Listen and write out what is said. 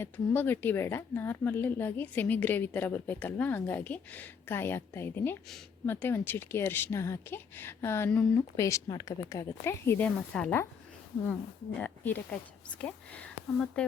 ತುಂಬ ಗಟ್ಟಿ ಬೇಡ, ನಾರ್ಮಲ್ಲಾಗಿ ಸೆಮಿ ಗ್ರೇವಿ ಥರ ಬರಬೇಕಲ್ವ, ಹಂಗಾಗಿ ಕಾಯಿ ಹಾಕ್ತಾಯಿದ್ದೀನಿ. ಮತ್ತು ಒಂದು ಚಿಟಿಕೆ ಅರಿಶಿನ ಹಾಕಿ ನುಣ್ಣಗೆ ಪೇಸ್ಟ್ ಮಾಡ್ಕೋಬೇಕಾಗುತ್ತೆ. ಇದೇ ಮಸಾಲ ಹೀರೆಕಾಯಿ ಚಾಪ್ಸ್ಗೆ. ಮತ್ತು.